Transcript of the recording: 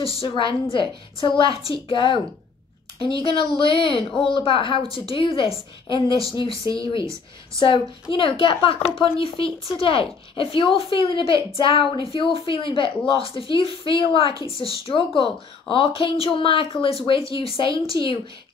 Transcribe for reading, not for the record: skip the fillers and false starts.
Surrender, to let it go. And you're going to learn all about how to do this in this new series. So, you know, get back up on your feet today. If you're feeling a bit down, if you're feeling a bit lost, if you feel like it's a struggle, Archangel Michael is with you, saying to you,